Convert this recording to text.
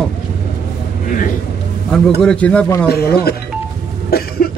அன்புக்குரிய சின்னப்பன் அவர்களும்.